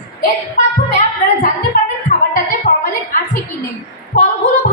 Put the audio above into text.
এর মাধ্যমে আপনারা জানতে পারবেন খাবারটাতে ফরমালিন আছে কি নেই। ফলগুলো।